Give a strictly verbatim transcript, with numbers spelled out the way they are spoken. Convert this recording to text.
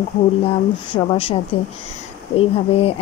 ঘুরলাম সবার সাথে। এইভাবে।